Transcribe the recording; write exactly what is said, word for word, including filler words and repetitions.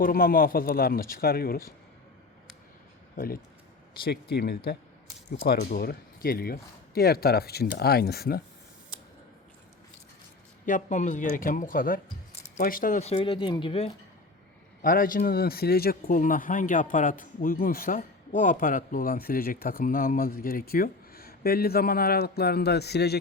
Koruma muhafazalarını çıkarıyoruz. Böyle çektiğimizde yukarı doğru geliyor. Diğer taraf için de aynısını yapmamız gereken bu kadar. Başta da söylediğim gibi aracınızın silecek koluna hangi aparat uygunsa o aparatlı olan silecek takımını almanız gerekiyor. Belli zaman aralıklarında silecek